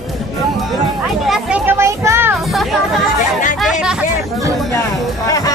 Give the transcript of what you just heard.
Ay, tinaas na yung kamay ko! Yes.